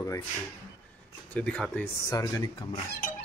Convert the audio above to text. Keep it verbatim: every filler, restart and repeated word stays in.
देखते हैं, चलिए दिखाते हैं सार्वजनिक कमरा।